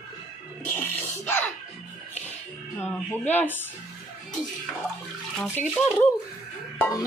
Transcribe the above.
Ah, hugas. Ah, sige, tarong.